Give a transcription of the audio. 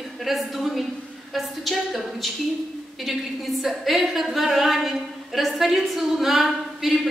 Раздумий, отстучат каблучки, перекликнется эхо дворами, растворится луна.